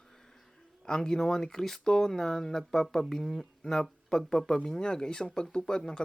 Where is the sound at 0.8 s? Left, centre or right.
Centre.